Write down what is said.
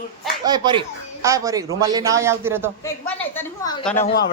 ઓય પરી, આય પરી, રૂમાલ લઈને આય, આવતી રહેતો. કંઈક બનાય, તને શું આવડે? તને હું આવડે?